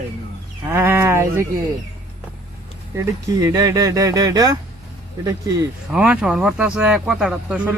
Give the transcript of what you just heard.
হ্যাঁ, এই যে কি? এটা কি? এটা এটা এটা এটা এটা এটা কি? সমান সমান ভরতাছে কথাটা তো।